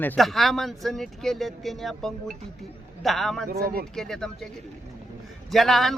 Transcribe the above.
10 माणसं नीट केलेत त्यांनी, अपंग होती ती. 10 माणसं नीट केलेत आमच्या गिरवीत. ज्याला.